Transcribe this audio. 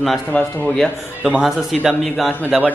नाश्ता वास्ता हो गया तो वहाँ से सीधा अम्मी के आँख में दवा।